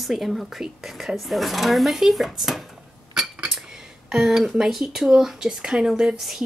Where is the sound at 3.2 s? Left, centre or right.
Centre.